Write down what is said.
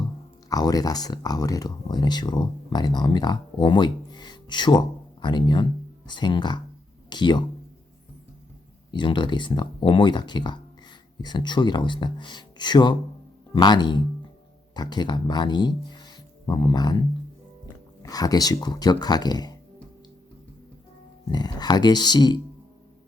溢れ出す, 溢れる 뭐 이런 식으로 말이 나옵니다. 思い 추억 아니면 생각, 기억 이 정도가 되겠습니다. 思いだけが 이것은 추억이라고 했습니다. 추억 많이 だけが 많이 뭐뭐만 激しく 격하게 네, 激し.